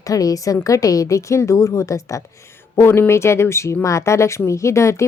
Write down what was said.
अडथळे, संकटे देखील दूर होत असतात. पौर्णिमेच्या दिवशी माता लक्ष्मी ही धरती.